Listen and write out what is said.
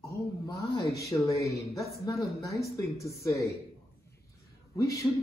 Oh my, Shellane, that's not a nice thing to say. We shouldn't